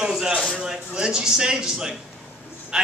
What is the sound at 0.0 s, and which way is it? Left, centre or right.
A man's voice, centre.